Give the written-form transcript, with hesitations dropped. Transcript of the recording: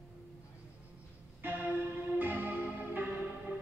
(no speech)